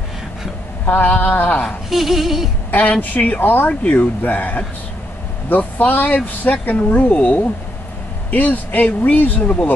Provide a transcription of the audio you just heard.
And she argued that the 5-second rule is a reasonable